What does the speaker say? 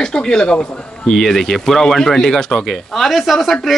Stock ये लगा हुआ सर। ये देखिए पूरा 120 का स्टॉक है। अरे सर।